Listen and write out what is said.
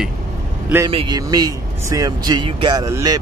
Let me get me, CMG. You gotta let